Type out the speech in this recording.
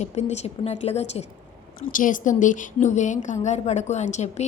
చెప్పింది చెప్పినట్లుగా చేస్తుంది, నువ్వేం కంగారు పడకు అని చెప్పి.